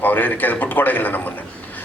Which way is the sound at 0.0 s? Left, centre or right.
Left.